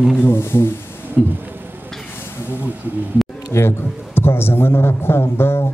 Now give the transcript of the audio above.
Ngombwa bakumva. Yego. Twazanywe n'urukundo.